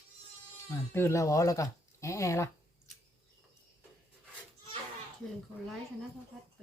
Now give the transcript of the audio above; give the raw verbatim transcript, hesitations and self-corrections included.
อ่าตื่นแล้วเหรอแล้วก็แอะแอะละ เชิญคนไลค์คณะพัฒ